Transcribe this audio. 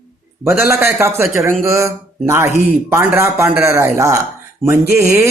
बदलला काय कापसाचा रंग? नाही, पांढरा पांढरा राहिला. म्हणजे हे.